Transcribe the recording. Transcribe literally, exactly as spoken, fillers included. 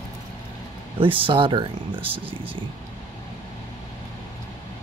At least soldering this is easy.